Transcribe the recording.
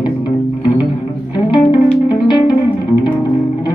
(no speech)